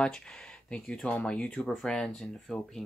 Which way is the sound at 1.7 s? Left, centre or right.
Centre.